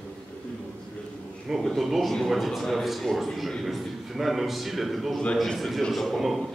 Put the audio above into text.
Ну, это должен выводить тебя в скорость уже. То есть финальное усилие ты должен научиться делать, чтобы оно.